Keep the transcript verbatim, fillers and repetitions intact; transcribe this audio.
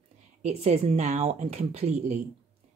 It says now and completely.